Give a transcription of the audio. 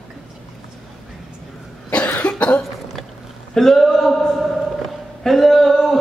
Hello? Hello?